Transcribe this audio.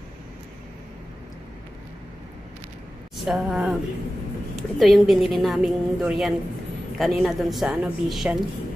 Ito yung binili naming durian kanina doon sa Bishan.